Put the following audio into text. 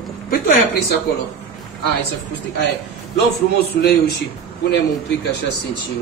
Păi tu ai aprins acolo. Ai, s-a făcut stric. Aia e. Luăm frumos uleiul și punem un pic așa.